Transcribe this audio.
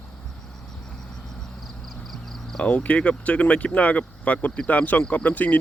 เอาโอเคครับ เจอกันใหม่คลิปหน้าครับ ฝากกดติดตามช่องก๊อฟดัมซิ่ง